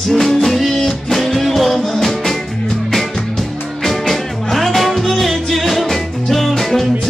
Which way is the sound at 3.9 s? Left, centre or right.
Centre.